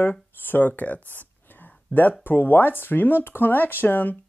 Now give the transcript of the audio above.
Circuits that provides remote connection.